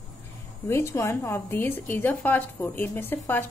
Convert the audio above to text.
Which one of these is a fast food? इनमें से fast